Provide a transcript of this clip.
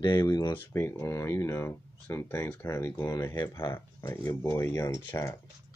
Today we gonna speak on, you know, some things currently going on in hip hop, like your boy Young Chop.